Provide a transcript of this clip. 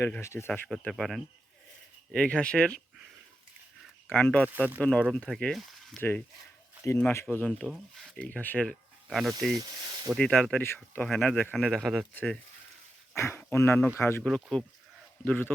ঘাসটি চাষ করতে পারেন। এই ঘাসের কাণ্ড অত্যন্ত নরম থাকে, যে 3 মাস পর্যন্ত এই ঘাসের কাণ্ডটি অতি তাড়াতাড়ি শক্ত হয় না, যেখানে দেখা যাচ্ছে অন্যান্য ঘাসগুলো খুব দ্রুত।